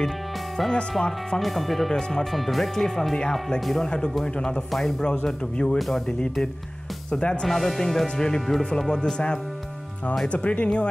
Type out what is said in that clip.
From your computer to your smartphone directly from the app. Like, you don't have to go into another file browser to view it or delete it. So that's another thing that's really beautiful about this app. It's a pretty new